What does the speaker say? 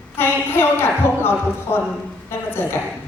ให้โอกาสพวกเราทุกคนได้มาเจอกัน